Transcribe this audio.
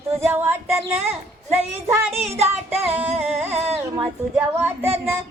तुझ्या वाटन लई झाडी दाट, मा तुझ्या वाटन.